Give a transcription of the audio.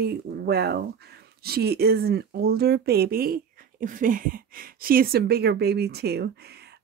Well. She is an older baby. She is a bigger baby too.